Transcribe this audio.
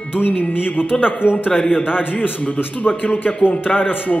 Do inimigo, toda contrariedade, isso, meu Deus, tudo aquilo que é contrário à sua